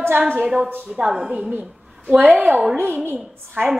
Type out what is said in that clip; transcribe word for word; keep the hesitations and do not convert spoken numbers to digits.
章节都提到了立命，唯有立命才能。